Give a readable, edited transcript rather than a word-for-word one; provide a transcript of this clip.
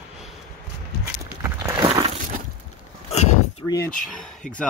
3-inch exhaust.